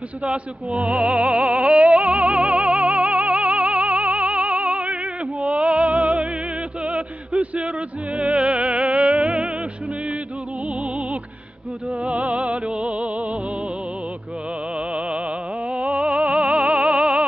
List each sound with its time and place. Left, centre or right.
0.2 s music: right
10.8 s music: right
15.0 s music: right